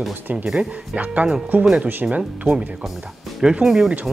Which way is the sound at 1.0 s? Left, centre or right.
Right.